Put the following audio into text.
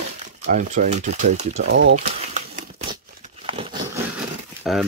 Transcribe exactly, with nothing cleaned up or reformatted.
I'm trying to take it off, and